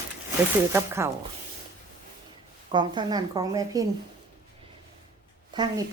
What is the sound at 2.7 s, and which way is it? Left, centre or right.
Speech, centre.